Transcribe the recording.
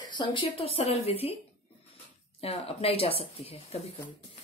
संक्षिप्त और सरल विधि अपनाई जा सकती है कभी कभी।